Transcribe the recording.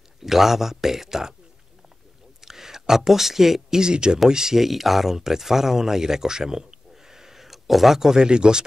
Glava peta. A poslije iziđe Mojsije i Aron pred faraona i rekoše mu: Ovako veli Gospod.